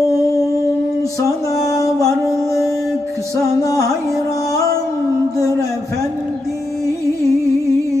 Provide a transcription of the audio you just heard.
Sana varlık, sana hayrandır efendim.